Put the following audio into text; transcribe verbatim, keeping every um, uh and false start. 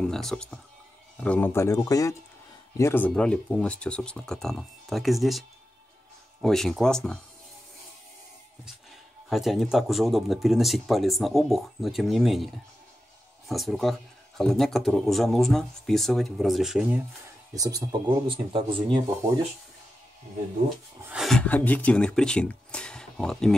Собственно, размотали рукоять и разобрали полностью, собственно, катану. Так и здесь. Очень классно. Хотя не так уже удобно переносить палец на обух, но тем не менее. У нас в руках холодняк, который уже нужно вписывать в разрешение. И, собственно, по городу с ним так уже не походишь ввиду объективных причин. Вот.